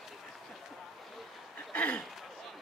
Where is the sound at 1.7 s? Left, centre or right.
Left.